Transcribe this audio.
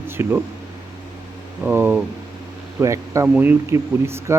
ছিল। তো একটা ময়ূরকে পরিষ্কার।